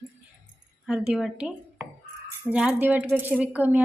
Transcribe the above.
अर्धी वाटी, म्हणजे अर्धी वाटीपेक्षा बी कमी.